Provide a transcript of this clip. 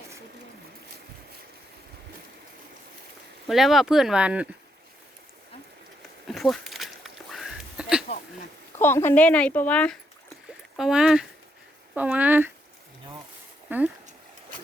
หมดแล้วว่าเพื่อนวัน พวก ได้ของนะ ของคันได้ไหนปะวะ ปะวะ ปะวะ อีเนาะ ฮะ